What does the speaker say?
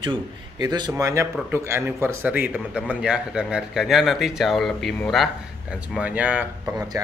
Itu semuanya produk anniversary teman-teman ya, dan harganya nanti jauh lebih murah dan semuanya pengerjaan.